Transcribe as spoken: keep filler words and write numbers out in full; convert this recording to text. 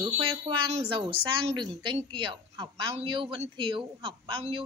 Khoe khoang, giàu sang đừng kênh kiệu, học bao nhiêu vẫn thiếu, học bao nhiêu.